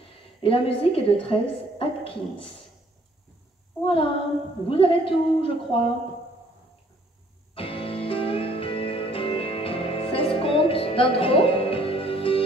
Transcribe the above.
Et la musique est de Trace Adkins. Voilà, vous avez tout, je crois. 16 comptes d'intro.